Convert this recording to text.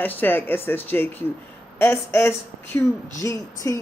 Hashtag SSQGT.